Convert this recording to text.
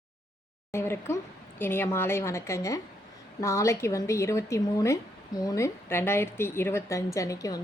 அனைவருக்கும் இனிய மாலை வணக்கங்க. நாளைக்கு வந்து 23/3/2025 அன்னைக்கு வந்து.